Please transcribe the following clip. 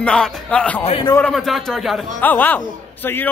Not. Hey, you know what? I'm a doctor. I got it. Oh, wow. So you don't.